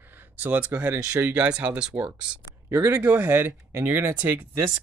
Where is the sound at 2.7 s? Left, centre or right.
Right.